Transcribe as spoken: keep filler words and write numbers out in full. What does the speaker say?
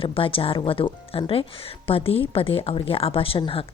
ಗರ್ಭ ಜಾರುವುದು ಅಂದರೆ ಪದೇ ಪದೇ ಅವ್ರಿಗೆ ಅಬಾಷನ್.